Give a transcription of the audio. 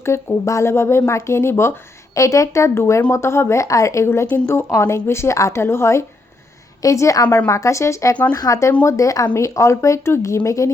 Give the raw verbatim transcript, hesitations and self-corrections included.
খুব ভালোভাবে মাখিয়ে নিব। এটা একটা ডুয়ের মতো হবে আর এগুলো কিন্তু অনেক বেশি আঠালো হয়। এই যে আমার মাখা শেষ, এখন হাতের মধ্যে আমি অল্প একটু ঘি মেখে।